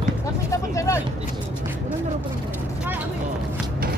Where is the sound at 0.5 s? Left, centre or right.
Centre.